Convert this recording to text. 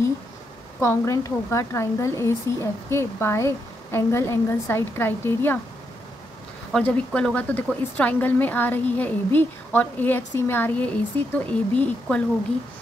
Congruent होगा triangle ACF के by angle angle side criteria. और जब इक्वल होगा तो देखो इस ट्राइंगल में आ रही है AB और AFC में आ रही है AC, तो AB equal होगी।